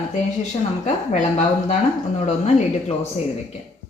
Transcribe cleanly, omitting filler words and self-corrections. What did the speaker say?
അതിനുശേഷം നമുക്ക് വിളമ്പാവുന്നതാണ്. ഒന്നുകൂടെ ഒന്ന് ലിഡ് ക്ലോസ് ചെയ്ത് വെക്കാം.